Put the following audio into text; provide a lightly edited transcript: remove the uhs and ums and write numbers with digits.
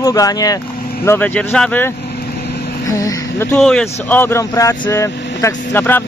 Długo, a nie nowe dzierżawy. No tu jest ogrom pracy, tak naprawdę.